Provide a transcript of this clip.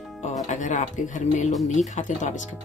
और अगर आपके घर में लोग नहीं खाते तो आप इसका